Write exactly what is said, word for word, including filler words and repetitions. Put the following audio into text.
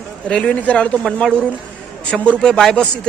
रेल्वेने जर आलो तर मनमाडवरून शंभर रुपये बाय बस इथे.